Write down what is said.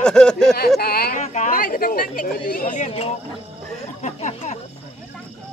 ไม่จะต้องนั่งอย่างนี้ เรียกอยู่